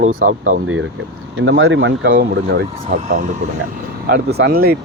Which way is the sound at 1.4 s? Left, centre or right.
Right.